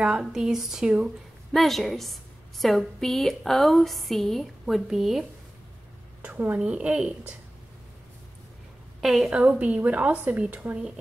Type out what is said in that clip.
Out these two measures. So BOC would be 28. AOB would also be 28.